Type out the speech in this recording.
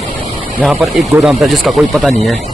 यहाँ पर एक गोदाम था जिसका कोई पता नहीं है।